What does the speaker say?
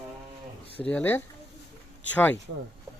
সিরিয়ালের 6।